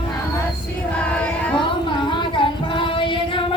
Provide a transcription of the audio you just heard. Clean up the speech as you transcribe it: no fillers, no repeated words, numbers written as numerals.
ఓం మహాకల్పాయ నమః.